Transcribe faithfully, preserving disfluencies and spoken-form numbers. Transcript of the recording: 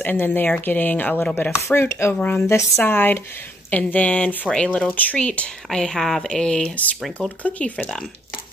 And then they are getting a little bit of fruit over on this side. And then for a little treat, I have a sprinkled cookie for them.